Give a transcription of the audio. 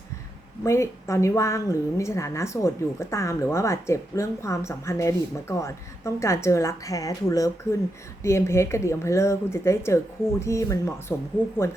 ไม่ตอนนี้ว่างหรือมีสถานะโสดอยู่ก็ตาม หรือว่าบาดเจ็บเรื่องความสัมพันธ์ในอดีตมาก่อน ต้องการเจอรักแท้ True Love ขึ้น The Empress กับ The Emperor คุณจะได้เจอคู่ที่มันเหมาะสมคู่ควร